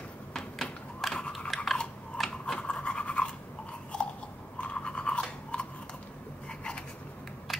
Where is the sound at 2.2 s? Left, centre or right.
Centre.